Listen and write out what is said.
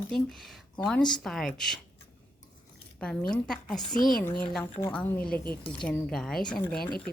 Cornstarch. Paminta, asin. Yun lang po ang nilagay ko dyan, guys. And then,